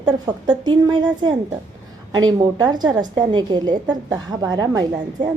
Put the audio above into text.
तर फक्त 3 मैलाचे अंतर आणि मोटारच्या रस्त्याने गेले तर 10-12 मैलांचे अंतर.